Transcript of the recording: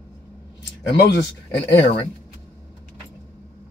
And Moses and Aaron.